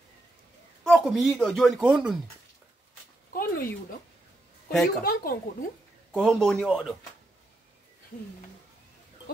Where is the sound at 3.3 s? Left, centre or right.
Left.